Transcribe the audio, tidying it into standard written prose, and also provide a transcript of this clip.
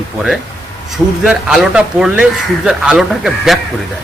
পরে সূর্যের আলোটা পড়লে সূর্যের আলোটাকে ব্যাক করে দেয়।